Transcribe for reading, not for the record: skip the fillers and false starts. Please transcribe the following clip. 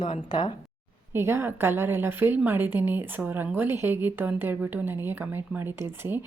ಅಂತ. ಈಗ ಕಲರೆಲ್ಲ ಫಿಲ್ ಮಾಡಿದ್ದೀನಿ. ಸೊ ರಂಗೋಲಿ ಹೇಗಿತ್ತು ಅಂತ ಹೇಳ್ಬಿಟ್ಟು ನನಗೆ ಕಮೆಂಟ್ ಮಾಡಿ ತಿಳಿಸಿ.